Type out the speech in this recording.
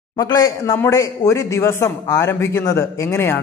മക്കളെ, നമ്മുടെ ഒരു ദിവസം ആരംഭിക്കുന്നത് എങ്ങനെയാണ്?